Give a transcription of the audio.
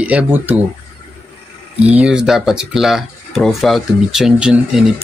Able to use that particular profile to be changing any.